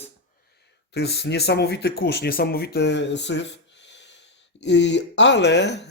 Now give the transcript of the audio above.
To jest niesamowity kurz, niesamowity syf. Ale